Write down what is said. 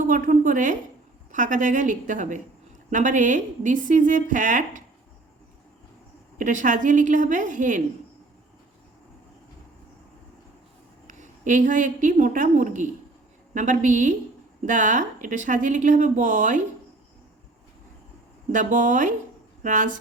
গঠন করে ফাঁকা জায়গায় লিখতে হবে। Number A, this is a fat, এটা সাজিয়ে লিখলে হবে হেন, এই হয় একটি মোটা মুরগি। Number B, দা, এটা সাজিয়ে লিখলে হবে বয়, the boy runs.